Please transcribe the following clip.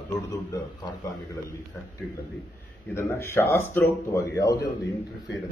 ದೊಡ್ಡ ದೊಡ್ಡ ಕಾರ್ಖಾನೆಗಳಲ್ಲಿ, ಫ್ಯಾಕ್ಟರಿಗಳಲ್ಲಿ ಇದನ್ನ ಶಾಸ್ತ್ರೋಕ್ತವಾಗಿ ಯಾವುದೇ ಒಂದು ಇಂಟರ್ಫಿಯರೆನ್ಸ್.